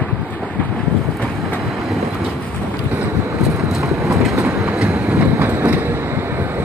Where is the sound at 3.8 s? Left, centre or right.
Right.